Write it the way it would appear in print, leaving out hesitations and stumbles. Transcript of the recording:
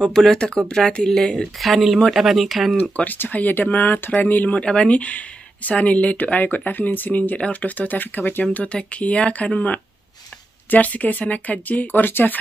Obboloota koo biraatiillee kan ilmoo dhabanii, kan qoricha fayyadamaa turanii ilmoo dhabanii, isaanillee du'aa godhaaf isiniin jedha. Hordoftootaa fi kabajamtoota kiyyaa, kanuma jaarsi keessan akka hajji qoricha.